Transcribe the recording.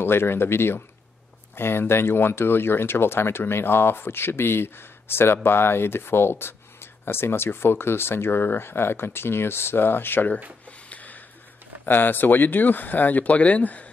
Later in the video. And then you want your interval timer to remain off, which should be set up by default, same as your focus and your continuous shutter. So what you do, you plug it in.